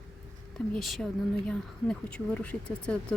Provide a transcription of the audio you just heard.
Там є ще одна, але я не хочу ворушитися. Це.